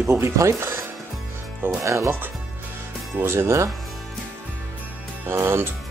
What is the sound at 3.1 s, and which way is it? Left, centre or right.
Speech, right.